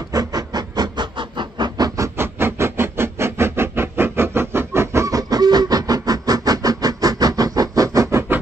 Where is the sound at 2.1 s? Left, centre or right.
Right.